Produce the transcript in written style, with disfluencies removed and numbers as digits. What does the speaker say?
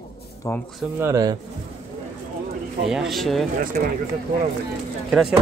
Tom qismlari yaxshi. Kraskalarni ko'rsatib ko'ramiz. Kraska.